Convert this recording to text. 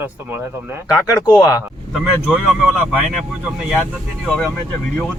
રસ્તો મળે તમને. કાકડકુવા. તમે જોયું, અમે ઓલા ભાઈને પૂછ્યું, અમને યાદ નથી રહ્યું. હવે અમે જે વિડીયો.